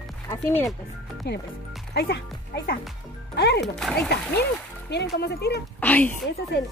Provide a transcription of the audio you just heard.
Así, miren pues, miren pues. Ahí está, ahí está. Agárrenlo, ahí está. Miren, miren cómo se tira. Ay. Ese es el.